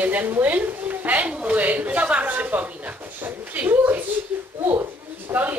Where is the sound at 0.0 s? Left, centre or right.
Right.